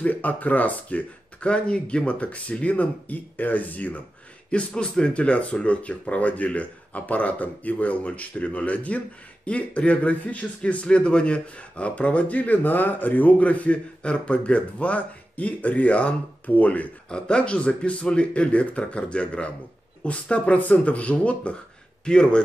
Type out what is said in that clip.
Окраски ткани гематоксилином и эозином. Искусственную вентиляцию легких проводили аппаратом ИВЛ-0401 и реографические исследования проводили на реографе РПГ-2 и РИАН-Поли, а также записывали электрокардиограмму. У 100% животных первой